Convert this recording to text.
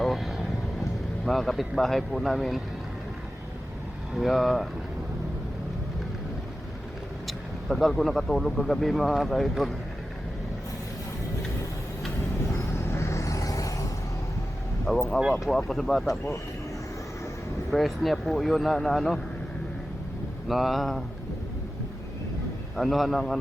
Mga kapitbahay po namin. Kaya tagal ko nakatulog kagabi, mga ka-idol. Awang-awa po ako sa bata po. First niya po yun na anuhan ng.